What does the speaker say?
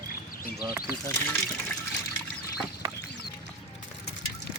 বাড়তে থাকে।